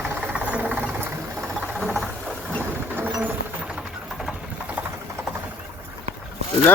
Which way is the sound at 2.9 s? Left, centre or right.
Right.